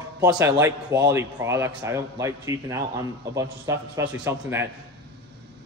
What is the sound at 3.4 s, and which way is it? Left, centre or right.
A man's voice, centre.